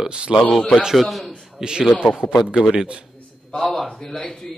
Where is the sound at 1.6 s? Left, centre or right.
Right.